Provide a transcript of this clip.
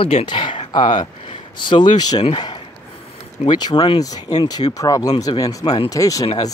Elegant solution which runs into problems of implementation, as